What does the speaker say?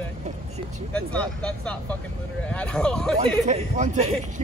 That's not fucking literate at all. One take, one take.